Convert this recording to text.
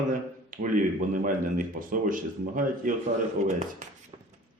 Волів, бо немає для них пасовища, знемагають і отари овець.